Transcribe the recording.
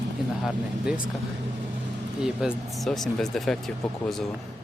І на гарних дисках, і зовсім без дефектів по кузову.